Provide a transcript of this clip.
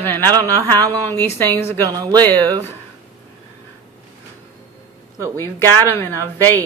I don't know how long these things are gonna live, but we've got them in a vase.